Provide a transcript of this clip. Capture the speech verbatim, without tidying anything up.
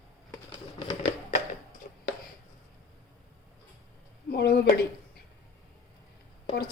മുളക് പൊടി. കുറച്ച്.